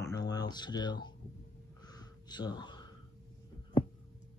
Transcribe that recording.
Don't know what else to do. So.